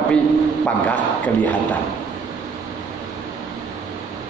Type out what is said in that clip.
Tapi panggah kelihatan.